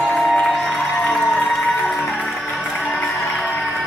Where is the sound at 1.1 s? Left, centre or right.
Centre.